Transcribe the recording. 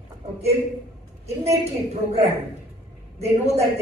Okay, innately programmed. They know that.